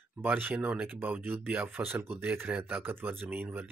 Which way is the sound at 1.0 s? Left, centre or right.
Right.